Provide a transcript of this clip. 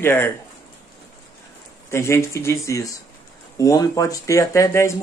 Mulher. Tem gente que diz isso. O homem pode ter até 10